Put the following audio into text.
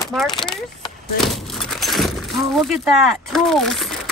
Markers. Oh, look at that. Tools.